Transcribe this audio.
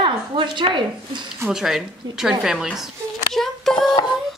Yeah, we'll trade. We'll trade. Trade families.